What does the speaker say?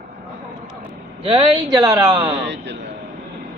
Jay Jalaram.